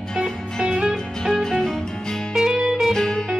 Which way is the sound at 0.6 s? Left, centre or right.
Centre.